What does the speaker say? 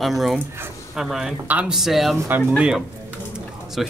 I'm Rome. I'm Ryan. I'm Sam. I'm Liam. So.